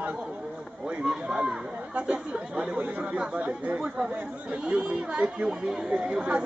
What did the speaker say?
Oye, bien vale, ¿eh? Casi así. Vale, bien vale. Discúlpame. Excuse me, excuse me, excuse me.